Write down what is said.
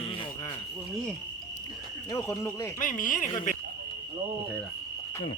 65 บ่มี นี่ว่าขนลุกเลย ไม่มี นี่เคยเป็น ไม่ใช่ล่ะ นั่นน่ะ